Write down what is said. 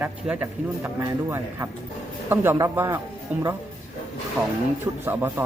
รับเชื้อจากที่นู่นกลับมาด้วยครับ ต้องยอมรับว่าอุมเราะห์ ของชุดสบต.